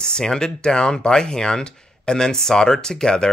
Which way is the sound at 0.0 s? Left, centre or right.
Left.